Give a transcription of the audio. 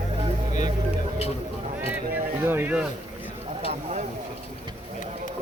इधर इधर।